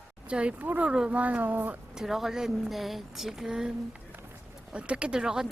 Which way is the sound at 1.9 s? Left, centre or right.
Centre.